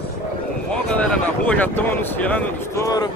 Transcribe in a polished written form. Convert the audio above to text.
Uma galera na rua já estão anunciando do estouro.